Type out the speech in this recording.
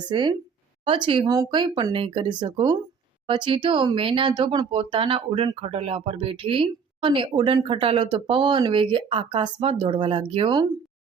પછી હું કંઈ પણ નહીં કરી શકું. પછી તો મેના ધોબણ પોતાના ઉડન ખટોલા પર બેઠી અને ઉડન ખટાલો તો પવન વેગે આકાશમાં દોડવા લાગ્યો.